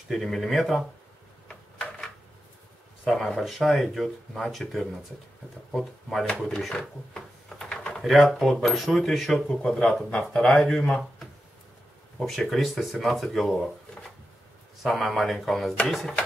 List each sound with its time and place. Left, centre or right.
0.1 s speech: centre
1.5 s a sound: centre
3.3 s speech: centre
6.5 s drawer open or close: centre
8.0 s speech: centre
9.6 s speech: centre
12.2 s speech: centre